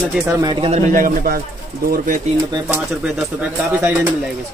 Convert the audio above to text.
चाहिए sir mat के अंदर मिल जाएगा अपने पास 2 रुपये, 3 रुपये, 5 रुपये, 10 रुपये, काफ़ी सारी रेंज मिल जाएगी।